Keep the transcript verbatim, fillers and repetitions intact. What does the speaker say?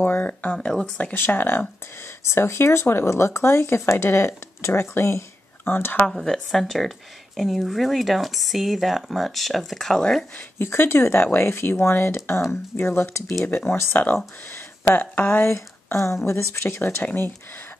Um, it looks like a shadow. So here's what it would look like if I did it directly on top of it, centered, and you really don't see that much of the color. You could do it that way if you wanted um, your look to be a bit more subtle, but I, um, with this particular technique,